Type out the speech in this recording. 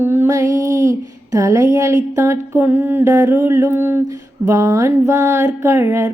உம்மை தலையளித்தாட்கொண்டருளும் வான்வார் கழற்.